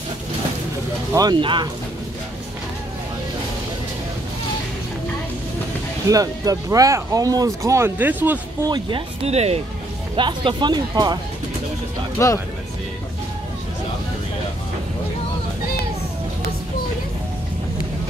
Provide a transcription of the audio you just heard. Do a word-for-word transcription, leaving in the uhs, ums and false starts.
Oh, nah. Look, the bread almost gone. This was full yesterday. That's the funny part. Look.